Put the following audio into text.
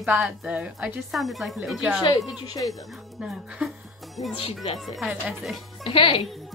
Bad though. I just sounded like a little girl. Did you show them? No. She did Essex. I had Essex. Okay.